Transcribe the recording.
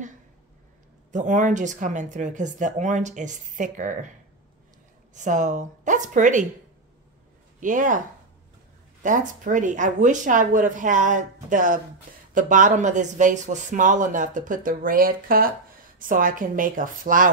The orange is coming through because the orange is thicker. So that's pretty. Yeah, that's pretty. I wish I would have had the bottom of this vase was small enough to put the red cup so I can make a flower.